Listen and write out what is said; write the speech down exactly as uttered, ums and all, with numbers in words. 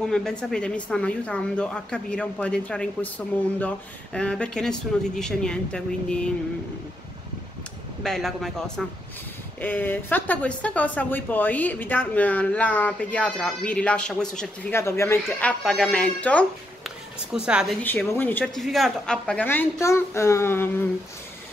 Come ben sapete, mi stanno aiutando a capire un po' ed entrare in questo mondo, eh, perché nessuno ti dice niente, quindi mm, bella come cosa. Eh, fatta questa cosa, voi poi vi dà, eh, la pediatra vi rilascia questo certificato, ovviamente a pagamento. Scusate, dicevo, quindi certificato a pagamento. Ehm,